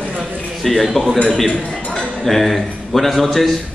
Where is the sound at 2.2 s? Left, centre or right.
Centre.